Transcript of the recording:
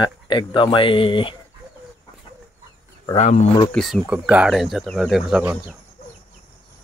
एकदमै राम्रो किसिमको गार्डन छ, तपाईँहरू देख्न सक्नुहुन्छ।